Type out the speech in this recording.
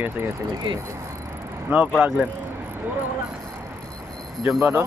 Sige. No problem. Diyan ba do?